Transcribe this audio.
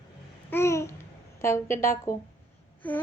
ঠাকুরকে ডাকো।